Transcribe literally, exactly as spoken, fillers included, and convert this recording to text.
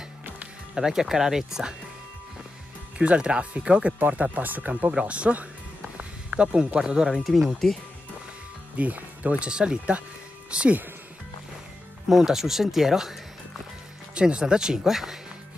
La vecchia Cararezza, chiusa al traffico, che porta al passo Campogrosso. Dopo un quarto d'ora, venti minuti di dolce salita, si monta sul sentiero centosettantacinque.